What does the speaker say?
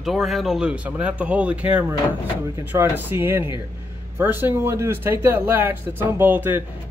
Door handle loose. I'm gonna have to hold the camera so we can try to see in here. First thing we want to do is take that latch that's unbolted.